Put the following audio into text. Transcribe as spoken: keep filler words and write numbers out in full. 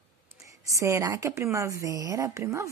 Será que a primavera? A primavera.